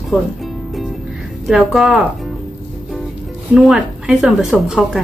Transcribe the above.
คน แล้วก็ นวดให้ส่วนผสมเข้ากัน